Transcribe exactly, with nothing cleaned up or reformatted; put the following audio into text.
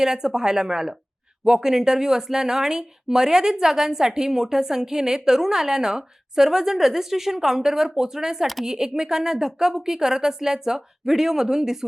गेल्याचं पाहायला मिळालं. Walk in interview असल्यानं आणि मर्यादित जागांसाठी मोठ्या संख्येने तरुण आल्यानं सर्वजण रजिस्ट्रेशन काउंटरवर पोहोचण्यासाठी एकमेकांना धक्काबुक्की करत असल्याचं व्हिडिओमधून दिसून.